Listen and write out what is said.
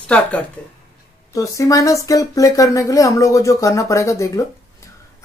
Start करते हैं। तो सी minor scale play करने के लिए हम लोगों को जो करना पड़ेगा देख लो।